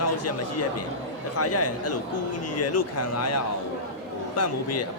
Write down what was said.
ောက်အယှက်မရှိတဲ့ပြင်တခါကျရင်အဲ့လိုကူညီတယ်လို့ခံစားရအောင်ပံ့ပိုးပေးတဲ့။